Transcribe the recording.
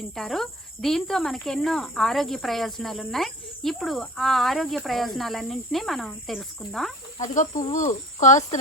తింటారు. దీంతో మనకి ఎన్నో ఆరోగ్య ప్రయోజనాలు ఉన్నాయి. ఇప్పుడు ఆ ఆరోగ్య ప్రయోజనాలన్నింటినీ మనం తెలుసుకుందాం. అదిగో పువ్వు కోస్తున్నారు.